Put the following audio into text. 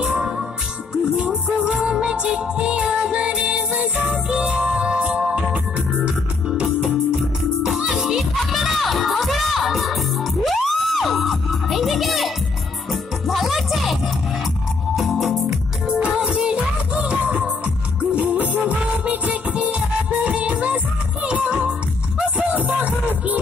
कुहू कुहू में चिट्ठियां बने मजा किया। এইদিকে ভালো লাগছে। आज डाकिया कुहू कुहू में चिट्ठियां बने मजा किया। उसे कहो कि।